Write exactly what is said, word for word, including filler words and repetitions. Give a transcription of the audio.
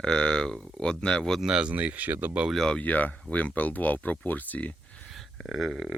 Е, Одне, в одне з них ще додавав я Вимпел два в пропорції. Е,